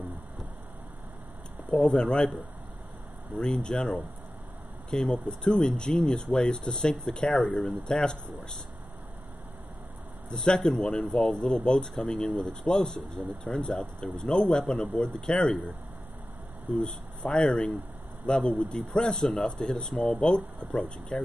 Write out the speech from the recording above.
Paul Van Riper, Marine General, came up with two ingenious ways to sink the carrier in the task force. The second one involved little boats coming in with explosives, and it turns out that there was no weapon aboard the carrier whose firing level would depress enough to hit a small boat approaching.